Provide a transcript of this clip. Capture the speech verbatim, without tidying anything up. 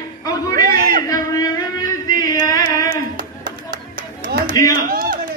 और कुड़ी मेरी सपने में मिलती है। जी हाँ।